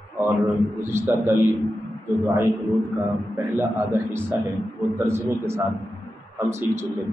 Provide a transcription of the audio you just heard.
और गुज़िश्ता कल जो दुआए कुनूत का पहला आधा हिस्सा है वो तर्जुमे के साथ हम सीख चुके थे।